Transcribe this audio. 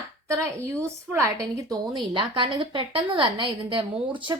അത്ര യൂസ്ഫുൾ ആയിട്ട് എനിക്ക് തോന്നിയില്ല. കാരണം ഇത് പെട്ടെന്ന് തന്നെ ഇതിന്റെ മൂർച്ച